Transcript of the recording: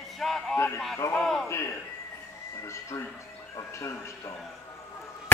Then he fell over dead in the street of Tombstone.